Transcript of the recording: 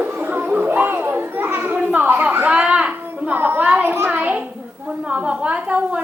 คุณหมอบอกว่าอะไรรู้ไหม คุณหมอบอกว่าเจ้าวัว